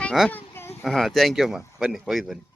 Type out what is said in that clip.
ಹಾಂ ಹಾಂ, thank you ಅಮ್ಮ. ಬನ್ನಿ, ಹೋಗಿ ಬನ್ನಿ.